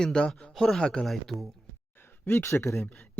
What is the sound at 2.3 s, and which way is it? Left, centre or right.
Speech, left.